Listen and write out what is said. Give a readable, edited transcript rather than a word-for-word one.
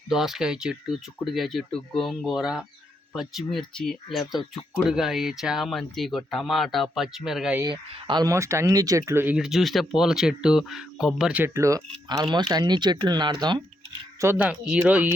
దోసకాయ చెట్టు, చిక్కుడుకాయ చెట్టు, గోంగూర, పచ్చిమిర్చి, లేకపోతే చిక్కుడుకాయ, చామంతి, టమాటా, పచ్చిమిరకాయ, ఆల్మోస్ట్ అన్ని చెట్లు. ఇటు చూస్తే పూల చెట్టు, కొబ్బరి చెట్లు, ఆల్మోస్ట్ అన్ని చెట్లు నాటుదాం. చూద్దాం ఈరోజు.